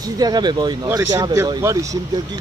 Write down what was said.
这点还袂无闲哦。我伫新竹去。